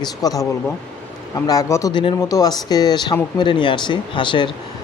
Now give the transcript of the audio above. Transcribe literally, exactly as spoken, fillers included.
কিছু কথা বলবো। আমরা গত দিনের মতো আজকে শামুক মেরে নিয়ে আসছি হাঁসের।